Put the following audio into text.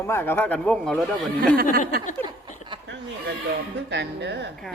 มากับพากันวงเอารถเด้อบัดนี้นะ ทั้งนี้ก็จอบคือกันเด้อ ค่ะ